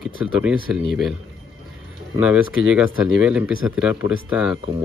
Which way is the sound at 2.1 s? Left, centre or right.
Centre.